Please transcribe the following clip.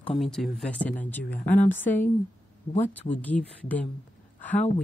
Coming to invest in Nigeria. And I'm saying, what will give them, how will